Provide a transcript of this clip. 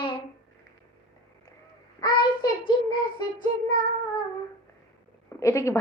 এটা কি?